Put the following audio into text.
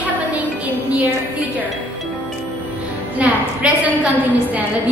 Happening in near future. Nah, present continuous tense lebih